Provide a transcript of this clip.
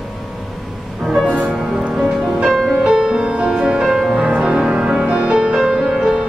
(no speech)